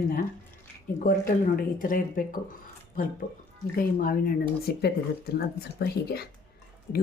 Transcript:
ಈ ಗೊರಟಲ್ಲಿ ನೋಡಿ, ಈ ಥರ ಇರಬೇಕು ಪಲ್ಪು. ಈಗ ಈ ಮಾವಿನ ಹಣ್ಣನ್ನು ಸಿಪ್ಪೆ ತೆಗೆದಿರ್ತೀನಲ್ಲ, ಅದನ್ನ ಸ್ವಲ್ಪ ಹೀಗೆ.